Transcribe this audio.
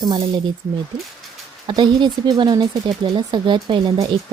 तुम्हाला लगेच मिळतील. आता ही रेसिपी बनवण्यासाठी आपल्याला सगळ्यात पहिल्यांदा एक